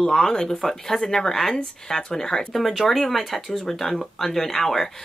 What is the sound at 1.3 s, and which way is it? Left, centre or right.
A woman's voice, centre.